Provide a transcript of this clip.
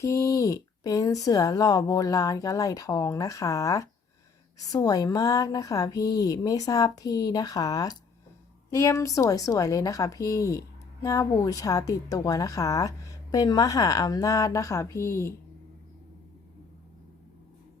พี่เป็นเสือหล่อโบราณกระไหลทองนะคะ สวยมากนะคะพี่ไม่ทราบที่นะคะ เลี่ยมสวยๆเลยนะคะพี่น่าบูชาติดตัวนะคะ เป็นมหาอำนาจนะคะพี่